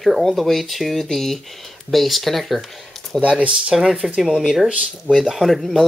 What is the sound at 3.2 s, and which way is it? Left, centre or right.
Speech, right.